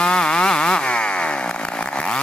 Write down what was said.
(no speech)